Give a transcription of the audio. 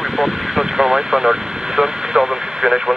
Report 6 nautical miles final, descent 3000 feet QNH.